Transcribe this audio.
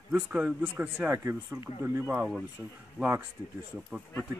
Viską sekė, visur dalyvavo, visur lakstė tiesiog, pati.